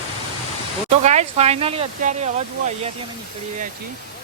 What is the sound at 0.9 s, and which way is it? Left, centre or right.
Speech, centre.